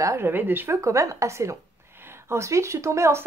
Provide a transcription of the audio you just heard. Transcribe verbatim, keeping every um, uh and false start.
Là, j'avais des cheveux quand même assez longs. Ensuite, je suis tombée enceinte.